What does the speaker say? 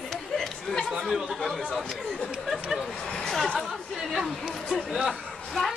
Sida islaamihii baad u qaylinaysaa.